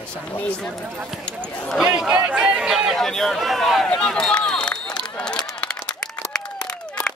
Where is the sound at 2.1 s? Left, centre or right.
Centre.